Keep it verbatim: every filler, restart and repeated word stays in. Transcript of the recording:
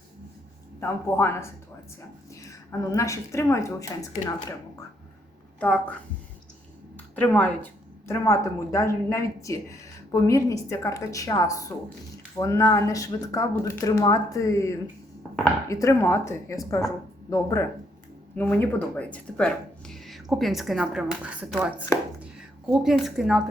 Там погана ситуація. А ну, наші втримають Вовчанський напрямок? Так. Тримають. Триматимуть. Навіть, навіть ті. Помірність — це карта часу. Вона не швидка, будуть тримати і тримати, я скажу. Добре. Ну, мені подобається. Тепер Куп'янський напрямок ситуації. Куп'янський напрямок.